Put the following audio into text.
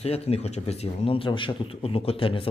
Стояти не хоче без діла. Нам треба ще тут одну котельню.